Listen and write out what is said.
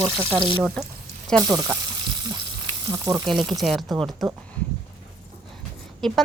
കൂർക്കക്കറിയിലോട്ട് ചേർത്ത് കൊടുക്കാം. കൂർക്കയിലേക്ക് ചേർത്ത് കൊടുത്തു. ഇപ്പം.